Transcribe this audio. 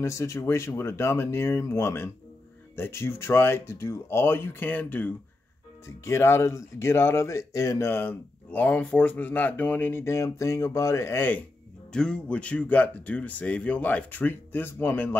In a situation with a domineering woman that you've tried to do all you can do to get out of it, and law enforcement is not doing any damn thing about it, hey, do what you got to do to save your life. Treat this woman.